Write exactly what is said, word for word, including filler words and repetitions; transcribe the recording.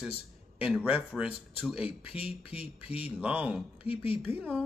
In reference to a P P P loan. P P P loan?